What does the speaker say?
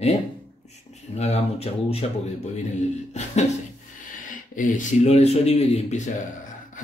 ¿Eh? No haga mucha bulla porque después viene el... Si Laurence Olivier empieza a